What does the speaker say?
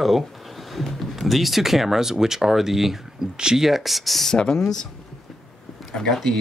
So these two cameras, which are the GX7s, I've got the